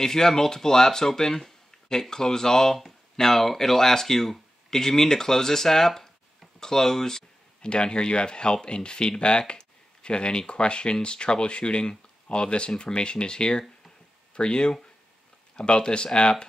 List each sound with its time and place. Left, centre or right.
0.0 s speech: centre
7.6 s speech: left